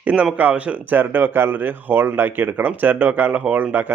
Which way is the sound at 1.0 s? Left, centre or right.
Right.